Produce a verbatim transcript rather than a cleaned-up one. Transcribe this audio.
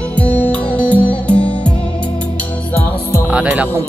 À, đây là khung.